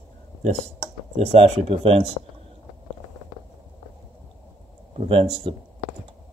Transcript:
This actually prevents the